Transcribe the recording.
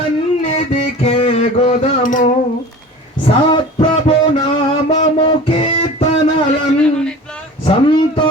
సన్నిధికే గోదము సత్ప్రభు నామము కీర్తనలన్.